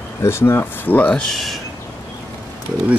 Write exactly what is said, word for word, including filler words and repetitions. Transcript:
It's not flush, but at least